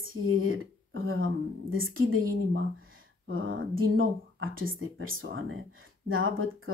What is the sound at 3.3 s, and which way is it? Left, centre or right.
Speech, right.